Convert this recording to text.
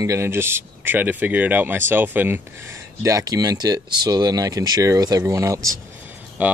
I'm gonna just try to figure it out myself and document it so then I can share it with everyone else.